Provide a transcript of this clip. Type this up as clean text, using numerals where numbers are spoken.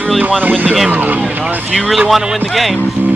Really want to win the game or not. You know, if you really want to win the game,